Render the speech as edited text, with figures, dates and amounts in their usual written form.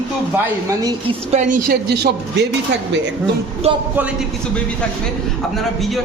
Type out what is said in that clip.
কিন্তু ভাই মানে স্প্যানিশের যেসব বেবি থাকবে, একদম টপ কোয়ালিটির কিছু বেবি থাকবে, আপনারা ভিডিও।